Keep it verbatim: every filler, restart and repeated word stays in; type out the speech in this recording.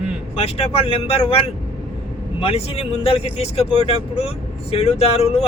First of all number one, మనిషిని ముందరికి తీసుకుపోయేటప్పుడు చెడు దారులు.